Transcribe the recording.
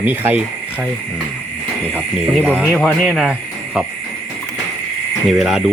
มีไข่ ไข่ นี่ครับ นี่ นี่บ่มีผ่อนี่นะ ครับ นี่เวลาดู